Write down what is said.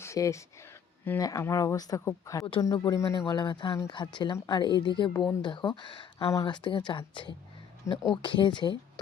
শেষ। আমার অবস্থা খুব খারাপ, প্রচণ্ড পরিমাণে গলা ব্যথা, আমি খাচ্ছিলাম। আর এদিকে বোন দেখো আমার কাছ থেকে চাচ্ছে, মানে ও খেয়েছে।